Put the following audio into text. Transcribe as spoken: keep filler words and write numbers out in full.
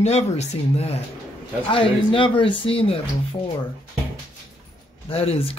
Never seen that. That's I've crazy. Never seen that before. That is.